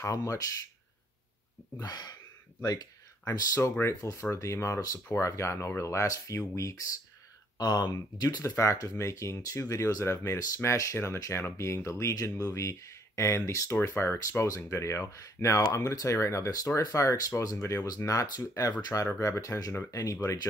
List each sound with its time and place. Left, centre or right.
0.0 s speech: left
1.8 s speech: left
3.3 s speech: left
7.5 s speech: left
19.0 s speech: left